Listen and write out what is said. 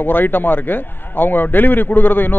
ஒரு ஐட்டமாக இருக்குது. அவங்க டெலிவரி கொடுக்குறது இன்னொரு.